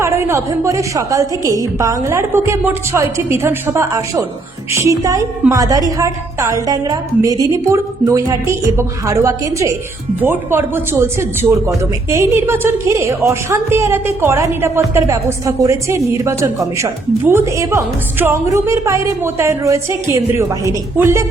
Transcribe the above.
12ই নভেম্বরের সকাল থেকেই বাংলার বুকে মোট 6টি বিধানসভা আসন সিতাই, মাদারিহাট, তালড্যাংরা, মেদিনীপুর, নৈহাটি এবং হাড়োয়া কেন্দ্রে ভোট পর্ব চলছে জোর কদমে। এই নির্বাচন ঘিরে অশান্তি এড়াতে কড়া নিরাপত্তার ব্যবস্থা করেছে নির্বাচন কমিশন। বুথ এবং স্ট্রং রুমের বাইরে মোতায়েন রয়েছে কেন্দ্রীয় বাহিনী। উল্লেখ্য,